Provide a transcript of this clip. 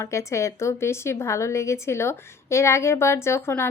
কাছে এত বেশি ভালো লেগেছিল। এর আগের বার যখন